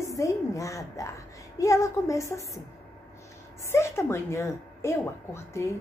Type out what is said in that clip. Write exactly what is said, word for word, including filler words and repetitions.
Desenhada. E ela começa assim. Certa manhã eu acordei.